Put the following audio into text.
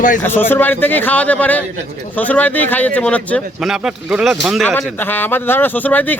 শ্বশুর বাড়ি থেকেই খাওয়াতে পারে, শ্বশুর বাড়িতেই খাইয়েছে মনে হচ্ছে। মানে আপনার টোটাল ধন্দে আছেন? হ্যাঁ, আমাদের ধারণা শ্বশুর বাড়িতেই।